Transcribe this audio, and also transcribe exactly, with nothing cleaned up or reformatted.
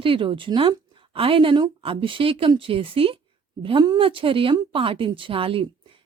రోజున ఆయనను అభిషేకం చేసి బ్రహ్మచర్యం పాటించాలి.